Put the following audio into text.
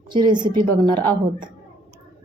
ची रेसिपी बघणार आहोत.